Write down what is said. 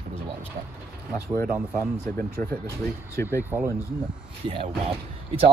For us a lot of respect. Last word on the fans, they've been terrific this week. Two big followings, isn't it? Yeah, wow. It's